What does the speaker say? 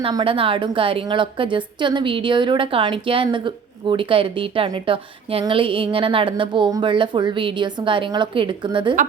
നമ്മുടെ നാടും കാര്യങ്ങളൊക്കെ ജസ്റ്റ് ഒന്ന് വീഡിയോയിലൂടെ കാണിക്കുക എന്ന് കൂടി കരുതിയിട്ടാണ് കേട്ടോ ഞങ്ങൾ ഇങ്ങനെ നടന്ന് പോകുമ്പോഴുള്ള ഫുൾ വീഡിയോസും കാര്യങ്ങളൊക്കെ എടുക്കുന്നത്.